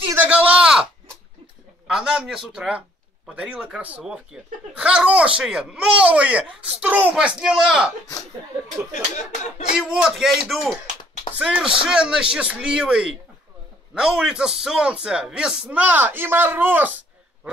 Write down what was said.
Догола! Она мне с утра подарила кроссовки. Хорошие, новые, с трупа сняла. И вот я иду, совершенно счастливый. На улице солнце, весна и мороз.